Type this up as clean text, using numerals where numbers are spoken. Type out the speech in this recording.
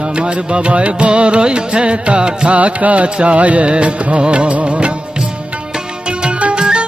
আমার বাবাই বড়ই ঠেটা, টাকা চায় এখন।